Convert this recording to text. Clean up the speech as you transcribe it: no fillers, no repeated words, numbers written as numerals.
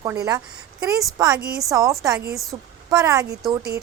ಕೊಂಡಿಲ್ಲ. ಕ್ರಿಸ್ಪಾಗಿ, ಸಾಫ್ಟಾಗಿ, ಸೂಪರ್ ಆಗಿತ್ತು ಟೀ.